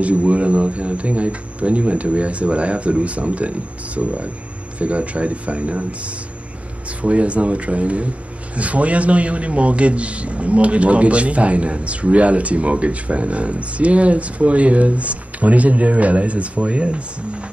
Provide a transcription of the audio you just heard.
The world and all kind of thing. When you went away, I said, well, I have to do something. So I figured I'd try the finance. It's 4 years now we're trying it. It's 4 years now you're in the mortgage company? Finance, Reality Mortgage Finance. Yeah, it's 4 years. Only today I realize it's 4 years.